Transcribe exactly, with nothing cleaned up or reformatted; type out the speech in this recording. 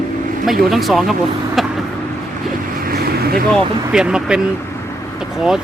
ไม่อยู่ทั้งสองครับผม นี่ก็ผมเปลี่ยนมาเป็น ตะขอ